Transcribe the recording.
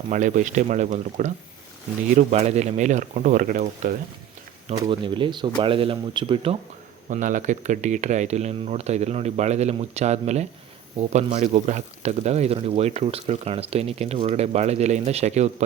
ಎಷ್ಟೇ ಮಳೆ ಬಂದರೂ ಕೂಡ ನೀರು ಬಾಳೆದೆಲೆ ಮೇಲೆ ಹರ್ಕೊಂಡು ಹೊರಗಡೆ ಹೋಗ್ತದೆ. ನೋಡ್ಬೋದು ನೀವು ಇಲ್ಲಿ. ಸೊ ಬಾಳೆದೆಲೆ ಮುಚ್ಚಿಬಿಟ್ಟು ಒಂದು ನಾಲ್ಕೈದು ಕಡ್ಡಿ ಇಟ್ಟರೆ ಆಯಿತು. ಇಲ್ಲಿ ನೀವು ನೋಡ್ತಾ ಇದ್ದೀರಲ್ಲ ನೋಡಿ, ಬಾಳೆದೆಲೆ ಮುಚ್ಚಾದಮೇಲೆ ಓಪನ್ ಮಾಡಿ ಗೊಬ್ಬರ ಹಾಕಿ ತೆಗೆದಾಗ ಇದು ನೋಡಿ ವೈಟ್ ರೂಟ್ಸ್ಗಳು ಕಾಣಿಸ್ತವೆ. ಏನಕ್ಕೆ ಅಂದರೆ ಒಳಗಡೆ ಬಾಳೆದೆಲೆಯಿಂದ ಸೆಕೆ ಉತ್ಪತ್ತಿ.